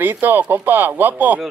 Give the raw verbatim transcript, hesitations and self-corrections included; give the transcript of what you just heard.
Compa, guapo.